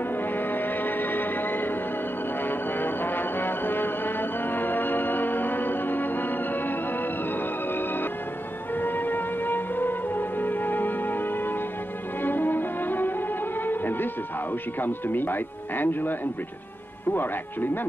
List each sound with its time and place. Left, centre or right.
0.1 s music: left
14.8 s speech: left